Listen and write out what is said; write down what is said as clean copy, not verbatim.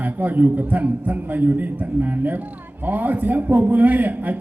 ก็อยู่กับท่าน ท่านมาอยู่นี่ตั้งนานแล้ว ขอเสียงปรบมือให้อา